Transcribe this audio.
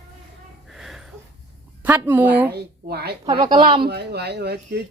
ผัดหมู ผัดผักกะหล่ำ